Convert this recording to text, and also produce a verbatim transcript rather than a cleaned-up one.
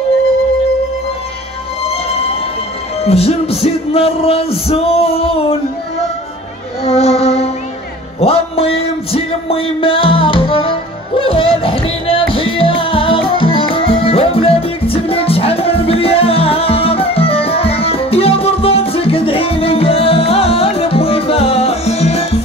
بجنب سيدنا الرسول وأمي متي الميمة والحنينة فيا وبلا بيك تبنيت شحال من بليا يا برضاتك ادعي لي يا الميمة.